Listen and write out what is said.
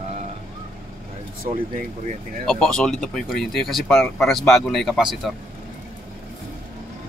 Dahil solid na yung kuryente ngayon. Opo, solid na po yung kuryente kasi pares bago na yung capacitor.